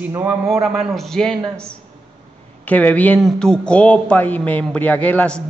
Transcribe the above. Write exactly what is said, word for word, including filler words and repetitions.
Sino amor a manos llenas, que bebí en tu copa y me embriagué las.